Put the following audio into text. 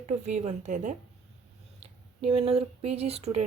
To view ಅಂತ ಇದೆ. ನೀವೇನಾದರೂ PG student.